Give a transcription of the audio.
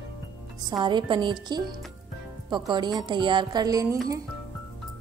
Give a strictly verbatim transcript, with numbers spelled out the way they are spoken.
सारे पनीर की पकौड़ियाँ तैयार कर लेनी है।